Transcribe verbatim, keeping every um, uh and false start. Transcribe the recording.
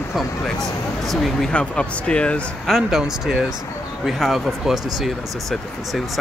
Complex. So we, we have upstairs and downstairs. We have, of course, the sale, as I said, the for sale.